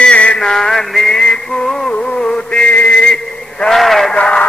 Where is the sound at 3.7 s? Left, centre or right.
Centre.